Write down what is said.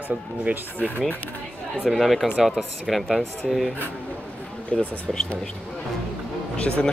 Ние вече си взехме и заминаваме към залата да си играем танците и да се свърши това нещо. Ще седна.